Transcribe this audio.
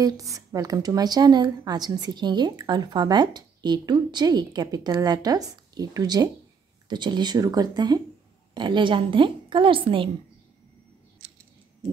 Kids, welcome to my channel. आज हम सीखेंगे alphabet A to J, capital letters A to J। तो चलिए शुरू करते हैं। पहले जानते हैं कलर्स नेम।